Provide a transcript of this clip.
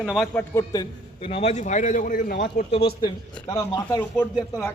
নামাজ পাঠ করতেন, তো নামাজি ভাইরা যখন এখানে নামাজ পড়তে বসতেন, তারা মাথার উপর দিয়ে একটা।